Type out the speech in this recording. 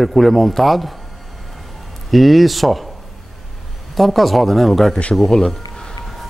Intercooler montado e só. Tava com as rodas, né? No lugar que chegou rolando.